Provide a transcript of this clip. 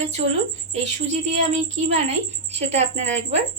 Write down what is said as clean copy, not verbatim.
চলুন এই সুজি দিয়ে আমি কি বানাই সেটা আপনারা একবার।